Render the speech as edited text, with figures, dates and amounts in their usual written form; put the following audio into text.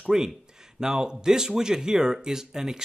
Screen. Now, this widget here is an